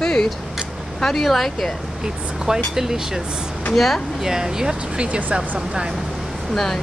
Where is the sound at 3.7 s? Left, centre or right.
Centre.